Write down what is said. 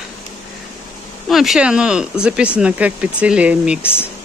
Ну, вообще оно записано как пиццелия микс.